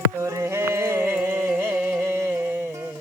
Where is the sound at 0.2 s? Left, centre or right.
Right.